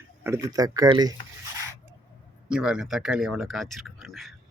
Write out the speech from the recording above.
அடுத்து தக்காளி இங்கே பாருங்கள், தக்காளி எவ்வளோ காய்ச்சிருக்கு பாருங்கள்.